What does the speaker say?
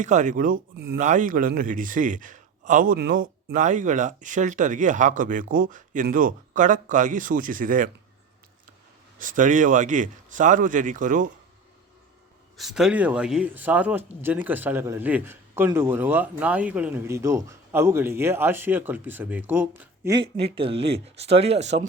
ಅಧಿಕಾರಿಗಳು ನಾಯಿಗಳನ್ನು ಹಿಡಿಸಿ ಅವನ್ನು ನಾಯಿಗಳ ಶೆಲ್ಟರ್ಗೆ ಹಾಕಬೇಕು ಎಂದು ಖಡಕ್ಕಾಗಿ ಸೂಚಿಸಿದೆ. ಸ್ಥಳೀಯವಾಗಿ ಸಾರ್ವಜನಿಕ ಸ್ಥಳಗಳಲ್ಲಿ ಕಂಡುಬರುವ ನಾಯಿಗಳನ್ನು ಹಿಡಿದು ಅವುಗಳಿಗೆ ಆಶ್ರಯ ಕಲ್ಪಿಸಬೇಕು. ಈ ನಿಟ್ಟಿನಲ್ಲಿ ಸ್ಥಳೀಯ.